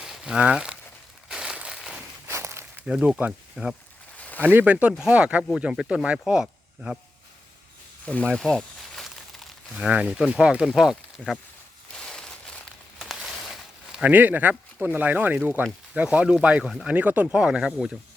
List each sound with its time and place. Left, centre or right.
0.0 s a sound: centre
2.2 s a sound: right
2.8 s speech: centre
3.5 s speech: centre
4.4 s speech: right; by 7.0 s centre
8.0 s speech: centre
8.3 s speech: centre
11.9 s a sound: centre
13.0 s a sound: centre
14.0 s speech: right
16.6 s speech: centre
16.9 s speech: centre